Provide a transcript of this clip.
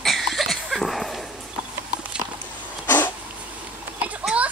It's